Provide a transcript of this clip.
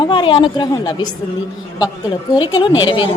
అమ్మవారి అనుగ్రహం లభిస్తుంది. భక్తుల కోరికలు నెరవేరుతాయి.